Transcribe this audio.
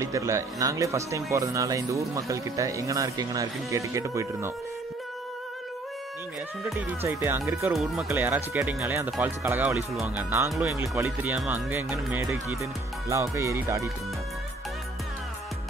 தெரில. நாங்களே first time போகிறதுனால இந்த ஊர் மக்கள் கிட்ட எங்கனா இருக்குது எங்கனா இருக்குன்னு கேட்டு கேட்டு போயிட்டு இருந்தோம். நீங்கள் சுண்டட்டி ரீச் ஆகிட்டு அங்கே இருக்கிற ஊர் மக்களை யாராச்சும் கேட்டிங்கனாலே அந்த ஃபால்ஸுக்கு அழகாக வழி சொல்லுவாங்க. நாங்களும் எங்களுக்கு வழி தெரியாமல் அங்கே எங்கன்னு மேடு கீடுன்னு எல்லா பக்கம் ஏறிட்டு ஆடிட்டு இருந்தோம்.